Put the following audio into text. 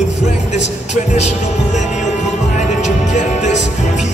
Wreck this traditional millennial collide, and you get this.